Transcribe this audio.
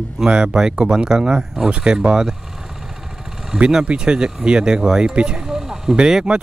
मैं बाइक को बंद करना है, उसके बाद बिना पीछे ये देख भाई पीछे ब्रेक मत।